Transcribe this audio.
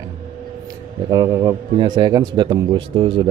Ya kalau punya saya kan sudah tembus tuh, sudah.